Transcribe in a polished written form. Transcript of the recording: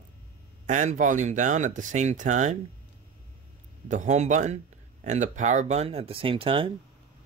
and volume down at the same time, the home button and the power button at the same time.